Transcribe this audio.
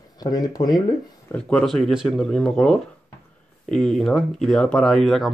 También disponible. El cuero seguiría siendo el mismo color. Y nada, ideal para ir de